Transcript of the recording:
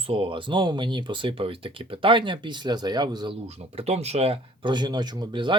Знову мені посипались такі питання після заяви Залужного. При тому, що я про жіночу мобілізацію.